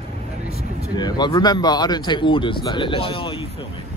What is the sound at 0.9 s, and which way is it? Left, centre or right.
Speech, centre.